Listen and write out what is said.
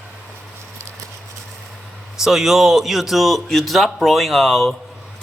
So you do not blowing out.